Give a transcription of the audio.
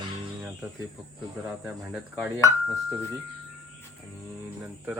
आणि आता ते फक्त जरा त्या भांड्यात काढूया मस्तपैकी आणि नंतर.